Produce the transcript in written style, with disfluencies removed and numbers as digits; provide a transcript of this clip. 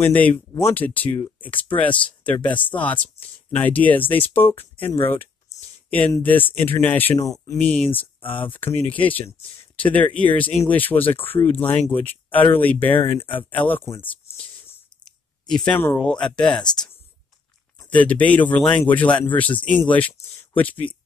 When they wanted to express their best thoughts and ideas, they spoke and wrote in this international means of communication. To their ears, English was a crude language, utterly barren of eloquence, ephemeral at best. The debate over language, Latin versus English, which